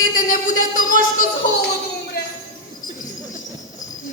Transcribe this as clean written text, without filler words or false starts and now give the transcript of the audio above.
Не буде, то Мошко з голоду умре.